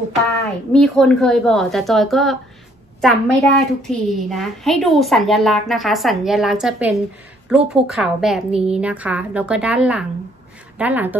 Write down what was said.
ป้าย มีคนเคยบอกแต่จอยก็ จำไม่ได้ทุกทีนะ ให้ดูสัญลักษณ์นะคะ สัญลักษณ์จะเป็นรูปภูเขาแบบนี้นะคะ แล้วก็ด้านหลัง ต